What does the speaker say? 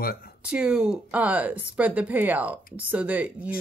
What? To spread the payout so that you.